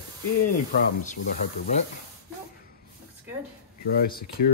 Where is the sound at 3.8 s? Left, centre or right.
Left.